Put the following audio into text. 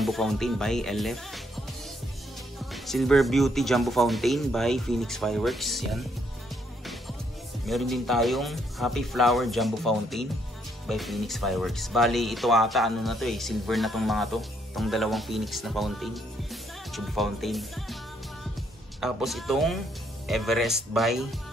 Fountain by LF. Silver Beauty Jumbo Fountain by Phoenix Fireworks. Yan. Meron din tayong Happy Flower Jumbo Fountain by Phoenix Fireworks. Bali, ito ata ano na to eh, silver na tong mga to. Itong dalawang Phoenix na fountain, tube fountain. Tapos itong Everest by